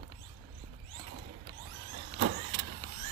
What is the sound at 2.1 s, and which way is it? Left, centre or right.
Vehicle, right.